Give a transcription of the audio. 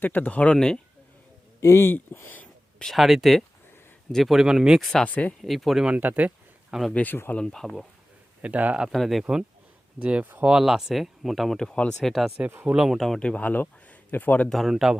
প্রত্যেকটা ধরনে এই সারিতে যে পরিমাণ মিক্স আছে এই পরিমাণটাতে আমরা বেশি ফলন পাবো। এটা আপনারা দেখুন যে ফল আছে, মোটামুটি ফল সেট আছে, ফুলও মোটামুটি ভালো, এর পরের ধরনটাও।